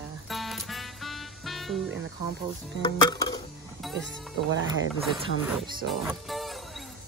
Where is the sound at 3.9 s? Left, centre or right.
Right.